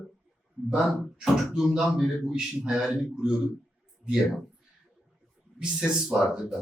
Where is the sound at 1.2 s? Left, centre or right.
Centre.